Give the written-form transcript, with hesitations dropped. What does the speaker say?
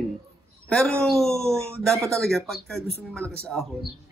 Pero dapat talaga pagka gusto mo malakas sa ahon,